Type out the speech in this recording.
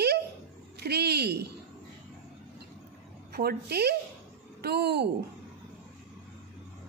3, 42.